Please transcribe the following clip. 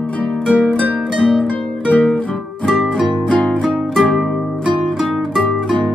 (no speech)